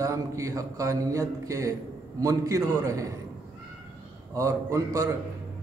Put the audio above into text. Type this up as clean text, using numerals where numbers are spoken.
की हक्कानियत के मुनकिर हो रहे हैं और उन पर।